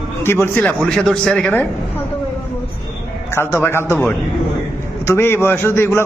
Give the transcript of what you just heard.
কি বলছিলা? পুলিশে ধরছে আর এখানে? খালতো ভাই, খালতো বোন। তুমি এই বয়সে যদি এগুলা